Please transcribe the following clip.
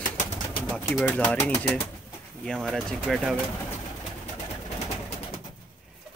बाकी बर्ड्स आ रहे नीचे। ये हमारा चिक बैठा हुआ है।